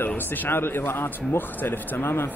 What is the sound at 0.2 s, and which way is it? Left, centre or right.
Speech, left.